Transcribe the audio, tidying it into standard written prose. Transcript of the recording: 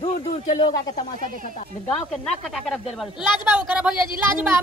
दूर दूर के लोग आके तमाशा देखता, गांव के नाक कटा के रख देल बारू। लाजबा ओकरा भैया जी, लाजबा।